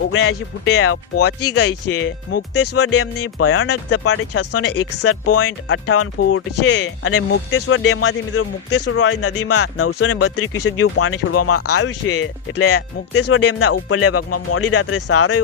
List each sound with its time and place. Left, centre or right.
0.1 s speech: left